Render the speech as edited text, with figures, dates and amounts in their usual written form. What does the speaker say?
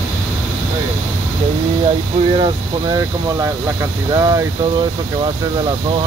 Y ahí pudieras poner como la cantidad y todo eso que va a ser de las hojas.